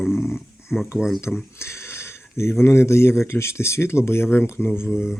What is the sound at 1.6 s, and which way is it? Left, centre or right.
Speech, left.